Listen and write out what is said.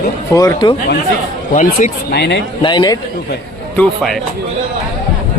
42 16 16 98 98 25. 25.